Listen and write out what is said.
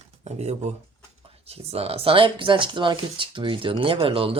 Ha, bir de bu. Çıktı sana. Sana hep güzel çıktı, bana kötü çıktı bu video. Niye böyle oldu?